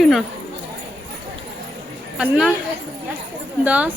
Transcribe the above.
ನೋಡಿ. ಅನ್ನ ದಾಸ್.